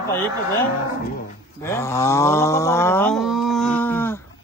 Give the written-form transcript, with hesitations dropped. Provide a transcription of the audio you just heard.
Ahí, pues, ve. Ve. Ah.